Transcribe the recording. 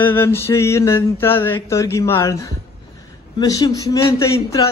Vamos sair na entrada Hector Guimard. Mas simplesmente a entrada.